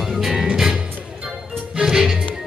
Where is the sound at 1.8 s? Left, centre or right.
Centre.